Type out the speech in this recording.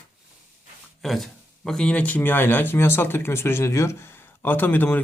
Evet. Bakın yine kimyayla kimyasal tepkime sürecinde diyor atom ya da molekül.